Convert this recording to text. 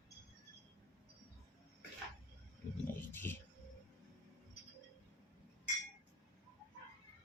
Maigi.